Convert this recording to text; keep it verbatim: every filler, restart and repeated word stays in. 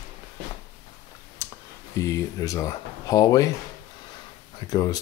The, there's a hallway that goes